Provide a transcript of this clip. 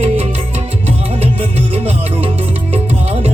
മാനമെന്നൊരു നാടുണ്ടോ?